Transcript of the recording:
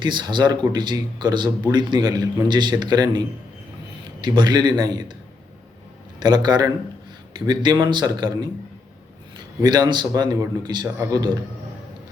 30,000 कोटीची कर्ज बुडीत निघालेली, म्हणजे शेतकऱ्यांनी ती भरलेली नाही आहेत. त्याला कारण की विद्यमान सरकारने विधानसभा निवडणुकीच्या अगोदर.